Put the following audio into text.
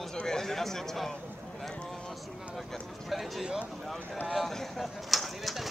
¿Qué has hecho? Traemos una.